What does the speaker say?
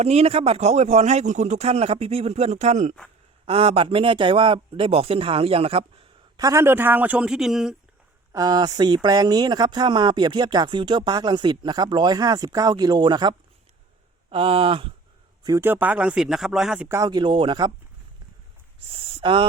วันนี้นะครับบัตรขออวยพรให้คุณทุกท่านนะครับพี่ๆเพื่อนๆทุกท่าน บัตรไม่แน่ใจว่าได้บอกเส้นทางหรือยังนะครับ ถ้าท่านเดินทางมาชมที่ดิน สี่แปลงนี้นะครับ ถ้ามาเปรียบเทียบจากฟิวเจอร์พาร์ครังสิตนะครับ159กิโลนะครับ ฟิวเจอร์พาร์ครังสิตนะครับ159กิโลนะครับ